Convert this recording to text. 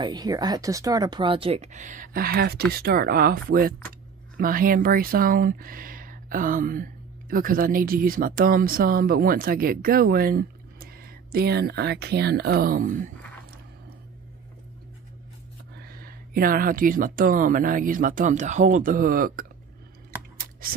Right here, I have to start a project. I have to start off with my hand brace on, because I need to use my thumb some, but once I get going, then I can, you know, I don't have to use my thumb, and I use my thumb to hold the hook.